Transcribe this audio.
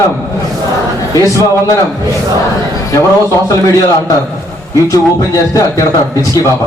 యేసువా వందనం. ఎవరో సోషల్ మీడియాలో అంటారు, యూట్యూబ్ ఓపెన్ చేస్తే అది తిడతాడు డిచ్కి బాబా.